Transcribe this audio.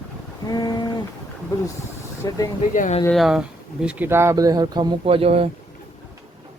બધું સેટિંગ થઈ જાય ને. બિસ્કીટ આ બધા સરખા મૂકવા જોઈએ.